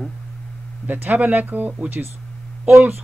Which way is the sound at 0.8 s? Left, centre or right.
Right.